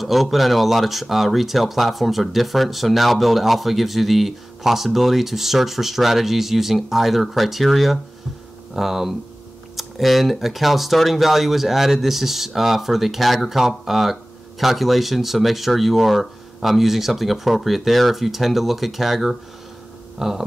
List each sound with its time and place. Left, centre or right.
0.0 s speech: centre